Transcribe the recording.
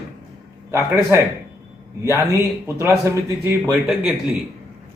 काकडे साहेब यांनी पुतळा समितीची बैठक घेतली.